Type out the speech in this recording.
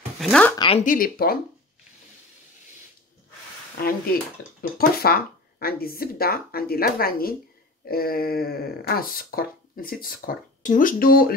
هنا عندي les pommes، عندي القرفه، عندي الزبدة، عندي la vanille، السكر، نسيت السكر. نوجدوا.